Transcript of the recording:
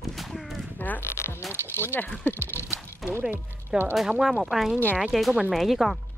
Đó, cầm đây, quýnh ra. Vũ đi. Trời ơi, không có một ai ở nhà hết, có mình mẹ với con.